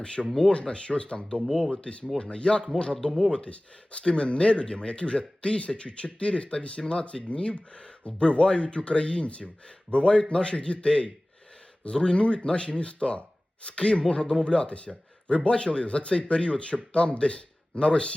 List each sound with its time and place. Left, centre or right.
0.0 s speech: left
0.3 s speech: centre
0.6 s speech: left
3.1 s speech: centre
3.3 s speech: left